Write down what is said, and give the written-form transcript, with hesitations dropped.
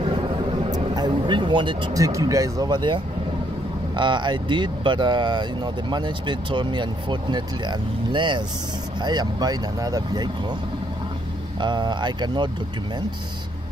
I really wanted to take you guys over there. I did, but you know, the management told me, unfortunately, unless I am buying another vehicle, I cannot document.